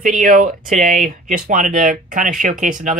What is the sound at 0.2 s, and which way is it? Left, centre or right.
Speech, right.